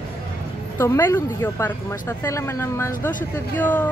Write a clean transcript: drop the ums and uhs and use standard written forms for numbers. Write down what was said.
Το μέλλον του γεωπάρκου μας, θα θέλαμε να μας δώσετε δύο